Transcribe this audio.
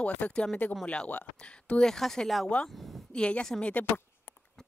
Efectivamente como el agua. Tú dejas el agua y ella se mete por